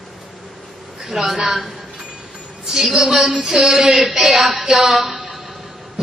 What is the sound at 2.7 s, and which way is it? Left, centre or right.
A man's voice, centre.